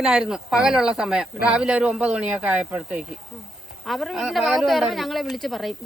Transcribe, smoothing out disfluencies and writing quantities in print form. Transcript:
ആയിരുന്നു പകലുള്ള സമയം, രാവിലെ ഒരു 9 മണിയൊക്കെ ആയപ്പോഴത്തേക്ക്. അവരുടെ വീടിന്റെ ഭാഗത്ത് കയറുമ്പോൾ ഞങ്ങളെ വിളിച്ച് പറയും.